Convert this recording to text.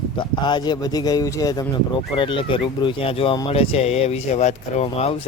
તો આ જે બધી ગાયું છે તમને પ્રોપર એટલે કે રૂબરૂ ક્યાં જોવા મળે છે એ વિશે વાત કરવામાં આવશે.